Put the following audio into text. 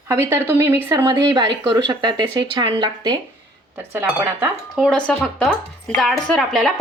हवी तर तुम्ही मिक्सरमध्येही बारीक करू शकता, तसे छान लागते. तर चला आपण आता थोडंसं फक्त जाडसर आपल्याला.